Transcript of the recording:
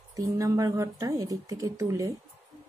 3 number ঘরটা এদিক থেকে তুলে।